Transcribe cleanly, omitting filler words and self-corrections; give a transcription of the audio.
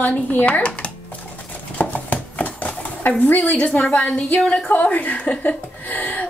One here. I really just want to find the unicorn.